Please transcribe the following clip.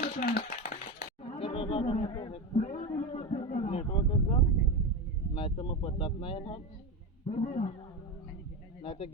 नेटवर्कच जा, नाही तर मग पत्ताच नाही येणार, नाही तर.